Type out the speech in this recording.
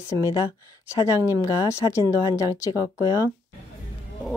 사장님과 사진도 한 장 찍었고요.